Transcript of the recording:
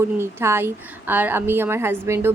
মিঠাই, আর আমি আমার হাজব্যান্ডও।